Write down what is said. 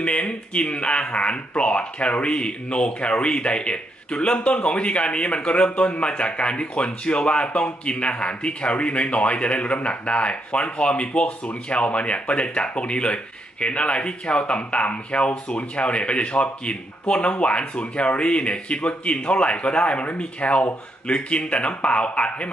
เน้นกินอาหารปลอดแคลอรี่ no calorie diet จุดเริ่มต้นของวิธีการนี้มันก็เริ่มต้นมาจากการที่คนเชื่อว่าต้องกินอาหารที่แคลอรี่น้อยๆ จะได้ลดน้ำหนักได้ เพราะฉะนั้นพอมีพวกศูนย์แคลมาเนี่ยก็จะจัดพวกนี้เลย เห็นอะไรที่แคลต่ำๆแคลศูนย์แคลเนี่ยก็จะชอบกิน พวกน้ำหวานศูนย์แคลอรี่เนี่ยคิดว่ากินเท่าไหร่ก็ได้มันไม่มีแคลหรือกินแต่น้ำเปล่าอัดให้